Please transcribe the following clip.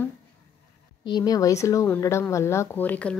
ఈమె వయసులో ఉండడం వల్ల కోరికలను.